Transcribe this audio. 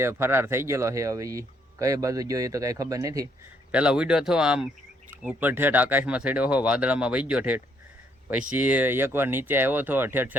ફરાર થઈ ગયેલો છે. હવે એ કઈ બાજુ ગયો એ તો કાંઈ ખબર નથી. પહેલાં ઉડ્યો હતો આમ ઉપર ઠેઠ આકાશમાં ચડ્યો હો, વાદળામાં વહી ગયો ઠેઠ. પછી એકવાર નીચે આવ્યો હતો ઠેઠ.